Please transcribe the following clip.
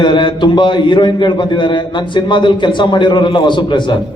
ತುಂಬಾ ಹೀರೋಯಿನ್ಗಳು ಬಂದಿದ್ದಾರೆ. ನನ್ನ ಸಿನಿಮಾದಲ್ಲಿ ಕೆಲಸ ಮಾಡಿರೋರೆಲ್ಲ ಹೊಸಬ್ರೆ ಸರ್.